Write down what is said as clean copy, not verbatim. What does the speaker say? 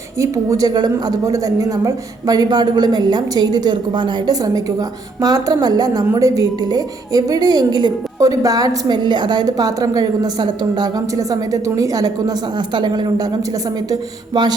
ഈ പൂജകളും അതുപോലെ തന്നെ നമ്മൾ വഴിപാടുകളുമെല്ലാം ചെയ്തു തീർക്കുവാനായിട്ട് ശ്രമിക്കുക. മാത്രമല്ല, നമ്മുടെ വീട്ടിലെ എവിടെയെങ്കിലും ഒരു ബാഡ് സ്മെല്ല്, അതായത് പാത്രം കഴുകുന്ന സ്ഥലത്തുണ്ടാകാം, ചില സമയത്ത് തുണി അലക്കുന്ന സ്ഥലങ്ങളിലുണ്ടാകാം, ചില സമയത്ത് വാഷിംഗ്